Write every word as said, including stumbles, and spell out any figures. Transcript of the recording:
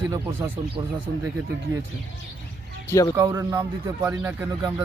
ছিল প্রশাসন, প্রশাসন দেখে তো গিয়েছে। কি হবে? কারোর নাম দিতে পারি না, কেন কি আমরা।